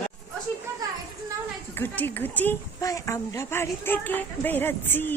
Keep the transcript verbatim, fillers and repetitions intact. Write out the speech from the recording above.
গুটি গুটি ভাই, আমরা বাড়ি থেকে বেরাচ্ছি।